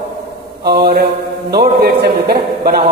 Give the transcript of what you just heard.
और not gate से मिलकर बना हुआ।